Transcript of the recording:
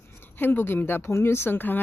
행복입니다. 복륜성 강한.